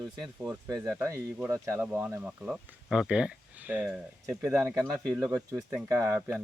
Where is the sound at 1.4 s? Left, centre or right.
Right.